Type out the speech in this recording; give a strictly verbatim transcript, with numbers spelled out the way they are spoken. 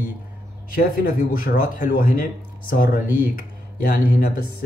شايف هنا في بشرات حلوة هنا سارة ليك يعني هنا بس.